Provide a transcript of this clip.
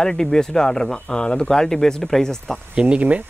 Quality based order தான், அதாவது quality based prices தான் என்றைக்குமே.